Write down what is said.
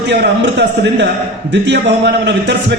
ಅವರ ಅಮೃತ ಹಸ್ತದಿಂದ ದ್ವಿತೀಯ ಬಹುಮಾನವನ್ನು ವಿತರಿಸಬೇಕು.